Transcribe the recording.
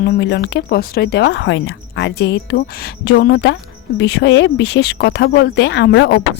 মিলনকে প্রশ্রয় দেওয়া হয় না। আর যেহেতু যৌনতা বিষয়ে বিশেষ কথা বলতে আমরা অভ্যস্ত।